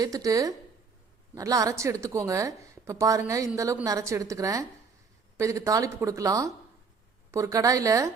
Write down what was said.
சேர்த்துட்டு நல்லா அரைச்சி எடுத்துக்கோங்க. இப்போ பாருங்கள், இந்த அளவுக்கு நான் அரைச்சி எடுத்துக்கிறேன். இப்போ இதுக்கு தாளிப்பு கொடுக்கலாம். இப்போ ஒரு கடாயில்